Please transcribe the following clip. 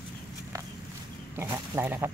นี่ฮะได้แล้วครับ